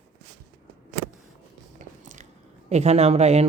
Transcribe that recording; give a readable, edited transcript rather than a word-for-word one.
এখানে আমরা এন।